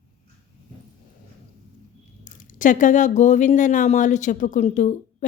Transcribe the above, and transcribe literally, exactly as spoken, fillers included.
చక్కగా గోవిందనామాలు చెప్పుకుంటూ.